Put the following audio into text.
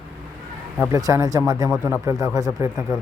आपल्या चॅनलच्या माध्यमातून आपल्याला दाखवायचा प्रयत्न करतो.